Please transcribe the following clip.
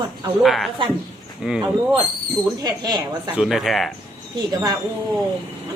เอาโลดว่าสั่น อืม เอาโลดศูนย์แท้ๆว่าสั่น ศูนย์แท้ พี่ก็ว่า โอ้มัน